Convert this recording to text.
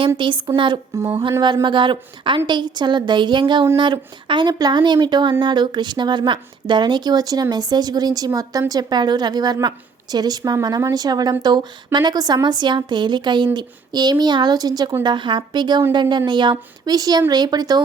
తీసుకున్నారు మోహన్ వర్మ గారు. అంటే చాలా ధైర్యంగా ఉన్నారు. ఆయన ప్లాన్ ఏమిటో అన్నాడు కృష్ణవర్మ. ధరణికి వచ్చిన మెసేజ్ గురించి మొత్తం చెప్పాడు రవివర్మ. చరిష్మా మన మనిషి అవ్వడంతో మనకు సమస్య తేలికయింది. ఏమీ ఆలోచించకుండా హ్యాపీగా ఉండండి అన్నయ్య. విషయం రేపటితో.